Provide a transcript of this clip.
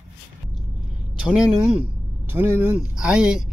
전에는 아예.